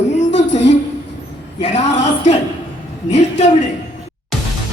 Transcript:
എന്തും ചെയ്യും. എടാ റാസ്കൽ, നിൽക്കവിടെ.